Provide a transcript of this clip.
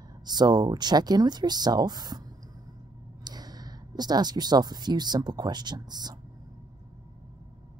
So check in with yourself. Just ask yourself a few simple questions.